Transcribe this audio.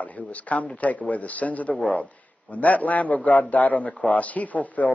Who was come to take away the sins of the world. When that Lamb of God died on the cross, he fulfilled